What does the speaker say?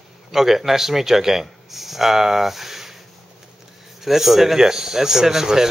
Okay, nice to meet you again. So that's seventh, yes, that's Seventh.